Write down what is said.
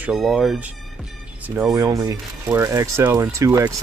Large. So, you know, we only wear XL and 2XL.